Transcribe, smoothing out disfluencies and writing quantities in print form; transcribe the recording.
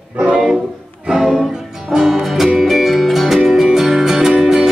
Oh, oh, oh.